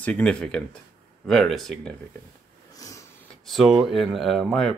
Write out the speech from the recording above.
Significant, very significant. So in my